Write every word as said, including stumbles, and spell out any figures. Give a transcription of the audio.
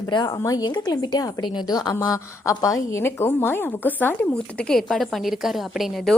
அம்மா எங்க கிளம்பிட்ட அப்படின்னதும், அம்மா அப்பா எனக்கும் மாயாவுக்கும் சாந்தி முகூர்த்தத்துக்கு ஏற்பாடு பண்ணியிருக்காரு அப்படின்னதும்.